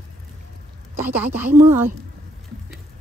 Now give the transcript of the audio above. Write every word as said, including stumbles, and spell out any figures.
Chạy chạy chạy, mưa rồi.